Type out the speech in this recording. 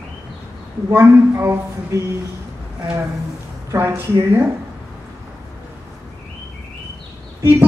One of the criteria. People